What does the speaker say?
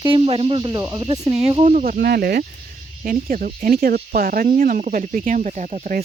വരുമ്പോഴുണ്ടല്ലോ അവരുടെ സ്നേഹമെന്ന് പറഞ്ഞാൽ എനിക്കത് പറഞ്ഞ് നമുക്ക് ഫലിപ്പിക്കാൻ പറ്റാത്ത അത്രയും.